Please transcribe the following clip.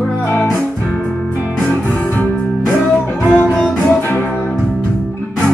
Cry. No woman, no cry.